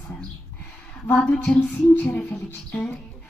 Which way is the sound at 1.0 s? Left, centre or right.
Centre.